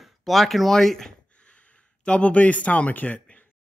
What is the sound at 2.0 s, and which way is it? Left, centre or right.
Speech, centre.